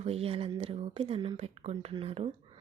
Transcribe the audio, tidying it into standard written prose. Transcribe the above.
ఉయ్యాలందరూ ఊపి దండం పెట్టుకుంటున్నారు.